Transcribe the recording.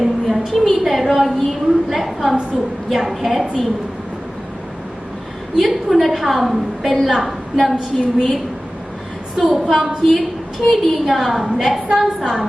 เมืองที่มีแต่รอยยิ้มและความสุขอย่างแท้จริง ยึดคุณธรรมเป็นหลักนำชีวิต สู่ความคิดที่ดีงามและสร้างสรรค์